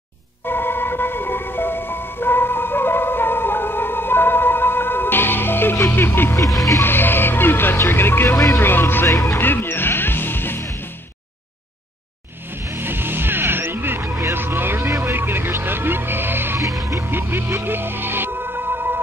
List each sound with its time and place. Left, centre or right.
0.5 s ice cream truck: left
6.8 s speech: left
8.5 s music: left
12.7 s music: right
14.9 s vehicle: right
16.8 s music: right